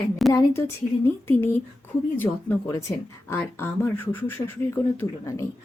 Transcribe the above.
নানি তো ছিলেনই, তিনি খুবই যত্ন করেছেন। আর আমার শ্বশুর শাশুড়ির কোনো তুলনা নেই।